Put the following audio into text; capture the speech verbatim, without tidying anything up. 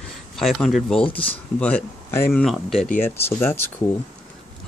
five hundred volts, but I'm not dead yet, so that's cool.